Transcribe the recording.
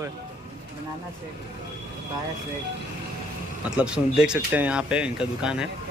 Banana shake, papaya shake. मतलब सुन देख सकते हैं यहाँ पे इनका दुकान है।